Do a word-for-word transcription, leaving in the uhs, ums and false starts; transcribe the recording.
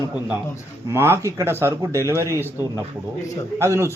అనుకుందాం. మాకు ఇక్కడ సరుకు డెలివరీ ఇస్తున్నప్పుడు అది నువ్వు.